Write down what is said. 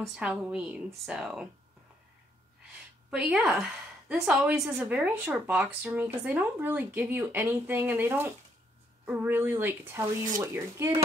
Halloween, so. But yeah, this always is a very short box for me because they don't really give you anything and they don't really like tell you what you're getting.